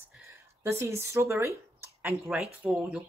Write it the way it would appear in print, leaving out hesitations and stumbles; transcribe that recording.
This is strawberry and great for your